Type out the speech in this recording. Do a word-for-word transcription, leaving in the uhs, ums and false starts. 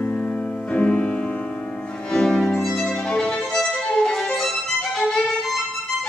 (no speech)